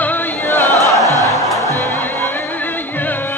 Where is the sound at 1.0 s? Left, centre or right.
Right.